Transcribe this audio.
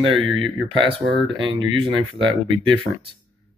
There, your password and your username for that will be different.